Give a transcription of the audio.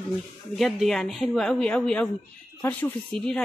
بجد يعني حلوة قوي قوي قوي. فرشه في السرير.